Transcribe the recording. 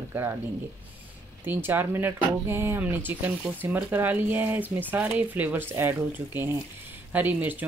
करा लेंगे। 3-4 मिनट हो गए हैं, हमने चिकन को सिमर करा लिया है। इसमें सारे फ्लेवर्स ऐड हो चुके हैं, हरी मिर्चों।